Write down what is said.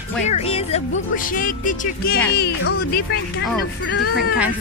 Here is a buko shake, Teacher Kay. Yeah. Oh, different kind of fruit. Different kinds.